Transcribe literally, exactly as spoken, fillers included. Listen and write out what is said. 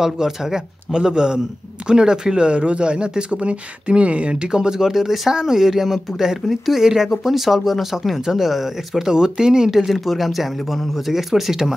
Solve गर्छ क्या। मतलब कुन एउटा फिल्ड रोज होइन, त्यसको पनि तिमी डिकम्पोज गर्दै गर्दै सानो एरियामा पुग्दाखेरि पनि त्यो एरियाको पनि सल्भ गर्न सक्ने हुन्छ नि त एक्सपर्ट त हो। त्यही नै इन्टेलिजेन्ट प्रोग्राम चाहिँ हामीले बनाउनु खोजेको एक्सपर्ट सिस्टममा।